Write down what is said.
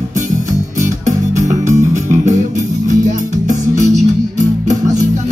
Eu queria insistir, mas o caminho.